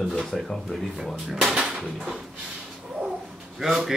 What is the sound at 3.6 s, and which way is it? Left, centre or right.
Speech, centre.